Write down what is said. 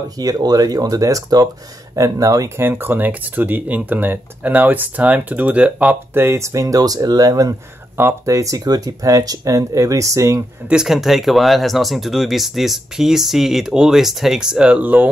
Here already on the desktop, and now we can connect to the internet. And now it's time to do the updates, Windows 11 update, security patch and everything. This can take a while, has nothing to do with this PC. It always takes a long